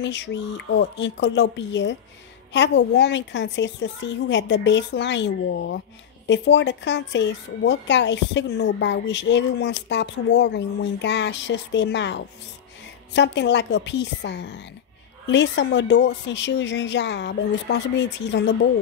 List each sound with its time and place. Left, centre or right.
0.0 s speech: left